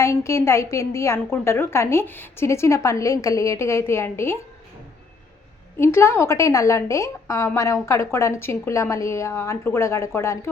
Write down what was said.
ఇంకేంది అయిపోయింది అనుకుంటారు, కానీ చిన్న చిన్న పనులే ఇంకా లేటుగా అవుతాయండి. ఇంట్లో ఒకటే నల్లండి, మనం కడుక్కోవడానికి చింకులా మళ్ళీ అంట్లు కూడా కడుక్కోవడానికి.